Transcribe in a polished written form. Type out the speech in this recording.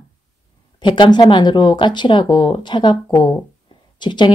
백감사만으로 까칠하고 차갑고 직장인.